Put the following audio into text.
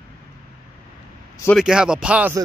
So they can have a positive.